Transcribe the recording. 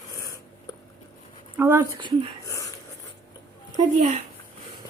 Al artık şunu. Hadi ya.